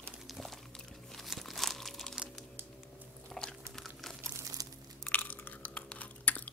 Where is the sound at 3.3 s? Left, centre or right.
Centre.